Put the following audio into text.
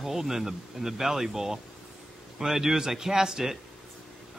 Holding in the belly bowl. What I do is I cast it.